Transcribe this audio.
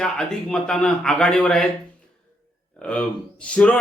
अधिक मतानं आघाडीवर आहेत. शिरोळ.